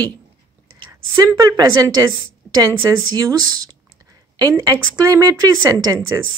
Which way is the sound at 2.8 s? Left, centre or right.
Right.